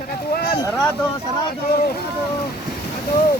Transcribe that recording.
Sarado, sarado, sarado. Sarado.